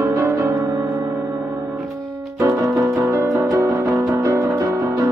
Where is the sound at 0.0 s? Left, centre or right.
Right.